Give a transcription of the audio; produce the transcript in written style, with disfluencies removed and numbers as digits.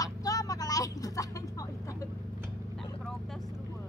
ចុះមកកន្លែងផ្សាយថយទៅដាក់ក្របទៅស្រួល។